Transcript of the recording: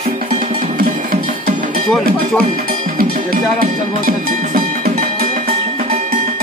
Tichuan, tichuan.